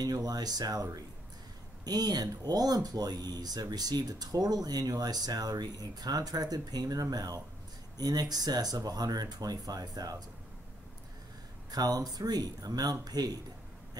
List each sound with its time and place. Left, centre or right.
0.0 s speech: right
11.7 s speech: right